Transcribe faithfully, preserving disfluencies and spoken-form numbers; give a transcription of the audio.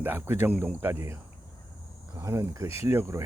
압구정동까지 하는 그 실력으로.